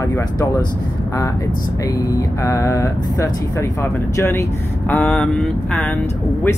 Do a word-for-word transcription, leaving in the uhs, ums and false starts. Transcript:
U S dollars. Uh, it's a uh, thirty, thirty-five minute journey, um, and Wizz